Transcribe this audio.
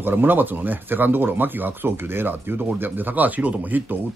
から村松のね、セカンドゴロ、牧が悪送球でエラーっていうところで、で、高橋宏斗もヒットを打っ